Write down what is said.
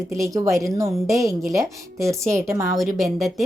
ത്തിലേക്ക് വരുന്നുണ്ട് എങ്കിൽ തീർച്ചയായിട്ടും ആ ഒരു ബന്ധത്തിൽ.